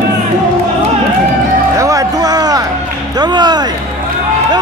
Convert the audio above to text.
Давай, два! Давай!